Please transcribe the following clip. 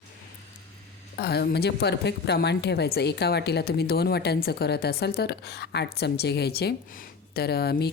म्हणजे परफेक्ट प्रमाण ठेवायचं. एका वाटीला तुम्ही 2 वाट्यांचं करत असाल तर 8 चमचे घ्यायचे. तर मी.